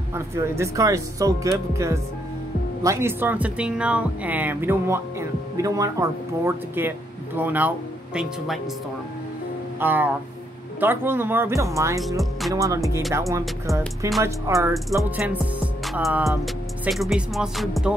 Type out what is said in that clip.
On the field. This card is so good because Lightning Storm's a thing now, and we don't want our board to get blown out thanks to Lightning Storm. Dark Ruler No More, we don't mind. We don't want to negate that one because pretty much our level 10 Sacred Beast monster don't